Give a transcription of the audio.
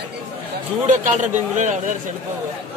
జూడ కాలర Bengaluru ఆడదారు self.